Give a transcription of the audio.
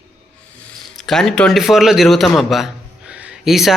కానీ 24లో తిరుగుతాం అబ్బా ఈసారి.